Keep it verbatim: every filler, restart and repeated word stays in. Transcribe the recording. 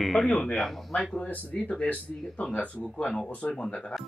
あるよね。あのマイクロ SD とか SD とがすごくあの遅いもんだから。